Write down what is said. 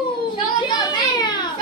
Damn!